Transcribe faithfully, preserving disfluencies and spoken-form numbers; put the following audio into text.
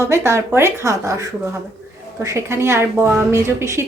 হবে, তারপরে খাওয়া দাওয়া শুরু হবে। তো সেখানে আর মেজো পিসি।